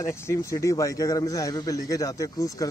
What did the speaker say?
Extreme city bike है, अगर हम इसे हाईवे पे लेके जाते हैं, क्रूज करते।